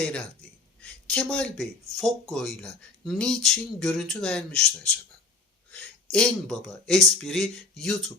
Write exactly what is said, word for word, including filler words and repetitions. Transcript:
Seyran deyin. Kemal Bey Fokko ile niçin görüntü vermişti acaba? En baba espri YouTube.